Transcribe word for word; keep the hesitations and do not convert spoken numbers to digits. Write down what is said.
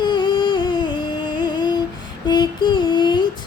এ কি।